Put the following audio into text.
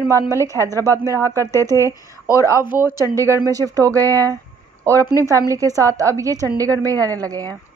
अरमान मलिक हैदराबाद में रहा करते थे और अब वो चंडीगढ़ में शिफ्ट हो गए हैं और अपनी फैमिली के साथ अब ये चंडीगढ़ में ही रहने लगे हैं।